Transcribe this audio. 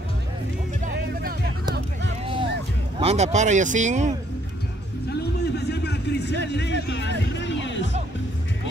Manda para Yacín. Saludo muy especial para Crisel Leiva Reyes.